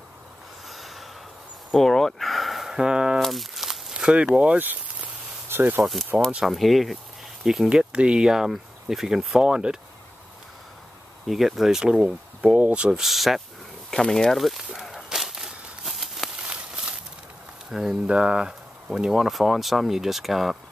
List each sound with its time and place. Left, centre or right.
0.7 s snort: centre
1.7 s speech: centre
3.2 s a sound: centre
3.9 s a sound: centre
5.5 s speech: right
6.4 s speech: centre
7.7 s speech: centre
11.2 s speech: centre; by 12.8 s right
12.8 s speech: centre
13.8 s speech: centre
14.8 s a sound: centre
16.4 s a sound: centre
17.6 s speech: centre